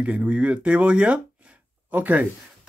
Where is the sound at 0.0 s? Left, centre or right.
Centre.